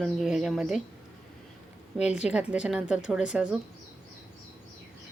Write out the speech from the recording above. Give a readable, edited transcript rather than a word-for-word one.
घेऊ ह्याच्यामध्ये. वेलची घातल्याच्या नंतर थोडंसं अजून.